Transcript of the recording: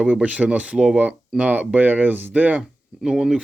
Вибачте на слово, на БРСД. Ну, вони.